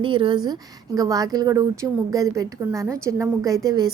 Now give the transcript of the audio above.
ఈరోజు ఇంకా వాకిలు కూడా ఊడ్చి ముగ్గు అది పెట్టుకున్నాను. చిన్న ముగ్గు అయితే.